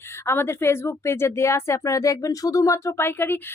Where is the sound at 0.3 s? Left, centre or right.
Left.